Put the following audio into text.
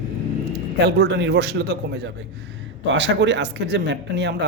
Calculator নির্ভরশীলতা কমে যাবে। তো আশা করি আজকের যে ম্যাথটা নিয়ে আমরা